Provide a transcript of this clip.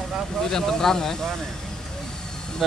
វារាងតម្រង់ហ៎?